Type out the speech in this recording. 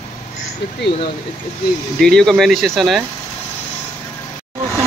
DDU का main station है।